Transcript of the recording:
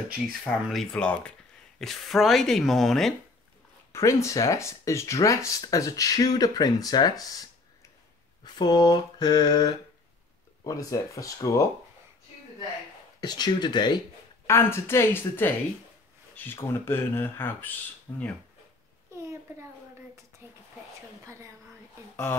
Budgies Family Vlog. It's Friday morning. Princess is dressed as a Tudor princess for her, what is it, for school? Tudor Day. It's Tudor Day. And today's the day she's going to burn her house, isn't you? Yeah, but I wanted to take a picture and put it on Instagram.